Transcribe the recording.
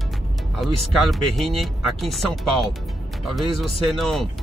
A Luiz Carlos Berrini aqui em São Paulo. Talvez você não